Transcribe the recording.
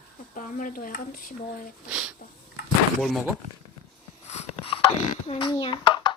아빠 아무래도 야간투시 먹어야겠다. 아빠. 뭘 먹어? 아니야.